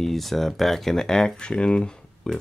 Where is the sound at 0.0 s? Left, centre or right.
Centre.